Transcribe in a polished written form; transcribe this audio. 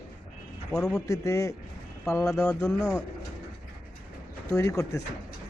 পরবর্তীতে পাল্লা দেওয়ার জন্য তৈরি করতেছি।